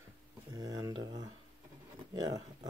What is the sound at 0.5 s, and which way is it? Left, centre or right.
Speech, centre.